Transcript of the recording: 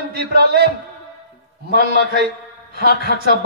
Tipraland manma khai ha khaksa.